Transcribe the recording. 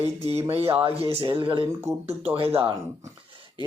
தீமை ஆகிய செயல்களின் கூட்டுத்தொகைதான்.